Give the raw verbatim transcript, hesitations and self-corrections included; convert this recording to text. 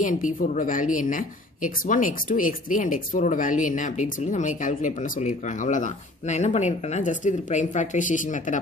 And B ஃபோரோட value என்ன, X one, X two, X three and X ஃபோரோட value என்ன அப்படின்னு சொல்லி நம்ம கால்குலேட் பண்ண சொல்லியிருக்காங்க. அவ்வளோதான். நான் என்ன பண்ணியிருக்கேன்னா, ஜஸ்ட் இது prime factorisation method.